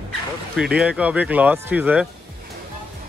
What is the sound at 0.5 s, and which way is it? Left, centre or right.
Speech, centre.